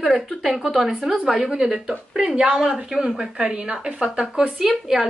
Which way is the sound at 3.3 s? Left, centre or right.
Right.